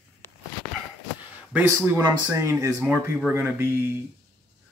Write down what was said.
Basically, what I'm saying is more people are going to be